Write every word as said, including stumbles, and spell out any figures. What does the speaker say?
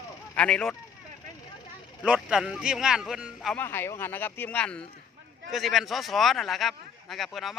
อันนี้รถ รถอันทีมงานเพิ่นเอามาให้ว่างั้นนะครับทีมงาน คือสิเป็นสสนั่นแหละครับนะครับเพิ่นเอามา